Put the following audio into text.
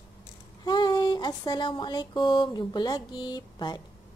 Hai, Assalamualaikum. Jumpa lagi part.